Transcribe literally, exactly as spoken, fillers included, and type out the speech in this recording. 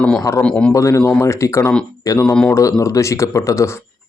മുഹറം ഒമ്പതിന് നോമ്പനുഷ്ഠിക്കണം എന്ന് നമ്മോട് നിർദ്ദേശിക്കപ്പെട്ടത്.